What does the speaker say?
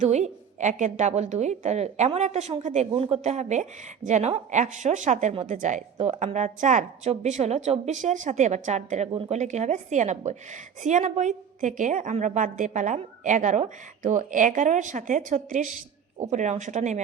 2, একের ডাবল 2। তাহলে এমন একটা সংখ্যা দিয়ে গুণ করতে হবে যেন 107-এর মধ্যে যায়। তো আমরা 4 24 হলো, 24-এর সাথে আবার 4 দ্বারা গুণ করলে কী হবে? 96। 96 থেকে আমরা বাদ দিয়ে পেলাম 11। তো 11-এর সাথে 36 উপরের অংশটা নেমে।